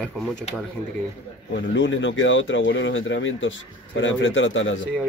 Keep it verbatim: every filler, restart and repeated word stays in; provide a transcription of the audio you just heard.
Agradezco mucho a toda la gente que vino. Bueno, lunes no queda otra, volver los entrenamientos para enfrentar a Atalaya. Sí.